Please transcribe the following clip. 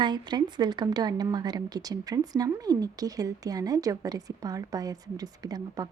Hi friends, welcome to Annam Aakaram kitchen. Friends, நம்ம இன்றைக்கி ஹெல்த்தியான ஜவ்வரிசி பால் பாயாசம் ரெசிபி தாங்க பார்க்க.